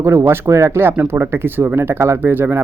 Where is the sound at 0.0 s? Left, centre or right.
Right.